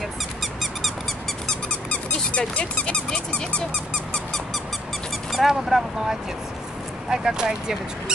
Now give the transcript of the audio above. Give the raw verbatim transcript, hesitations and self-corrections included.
Иди сюда, дети, дети, дети, дети. Браво, браво, молодец. Ай, какая девочка.